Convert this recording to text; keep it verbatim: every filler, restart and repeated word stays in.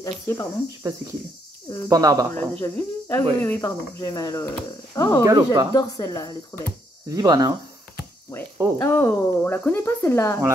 Acier, pardon. Je sais pas c'est qui. Pandarbare. Euh, On l'a déjà vu. Ah oui, Ouais. oui, oui, pardon. J'ai mal. Euh... Oh, oui, j'adore celle-là, elle est trop belle. Vibranymph. Ouais. Oh. Oh, on la connaît pas celle-là. On la